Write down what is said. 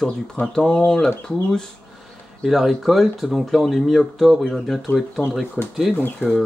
Du printemps, la pousse et la récolte. Donc là on est mi-octobre, il va bientôt être temps de récolter. Donc